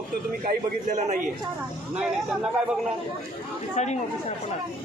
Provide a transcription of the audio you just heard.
बघतो, तुम्ही काही बघितलेलं नाहीये. नाही नाही, त्यांना काय बघणार? प्रिसाइडिंग ऑफिसर आपण आहात.